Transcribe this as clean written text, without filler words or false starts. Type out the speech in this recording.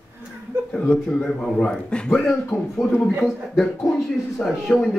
They're looking left and right. Very uncomfortable because their consciences are showing them.